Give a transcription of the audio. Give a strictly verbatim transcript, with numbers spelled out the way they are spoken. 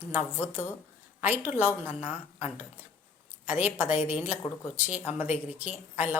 నవ్వుతూ I to love నాన్న అంటుంది. అదే పదహైదేండ్ల కొడుకు వచ్చి అమ్మ దగ్గరికి I love.